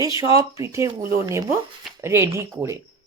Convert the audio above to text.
সব পিঠেগুলো নেব রেডি করে।